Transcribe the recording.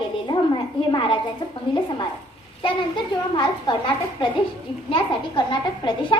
केलेलं हे महाराजांचं पहिलं स्मारक. त्यानंतर जेव्हा महाराज कर्नाटक प्रदेश जिंकण्यासाठी कर्नाटक प्रदेशात.